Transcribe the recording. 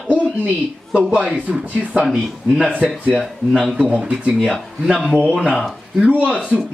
up ni, Topa Jesu thisan i nasep sia nang tung hong kicing hi a, na mawhna luahsuk.